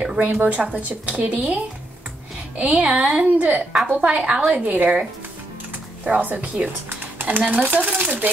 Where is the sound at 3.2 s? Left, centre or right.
Right.